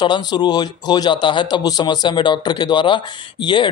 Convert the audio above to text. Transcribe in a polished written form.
सड़न शुरू हो जाता है, तब उस समस्या में डॉक्टर के द्वारा ये।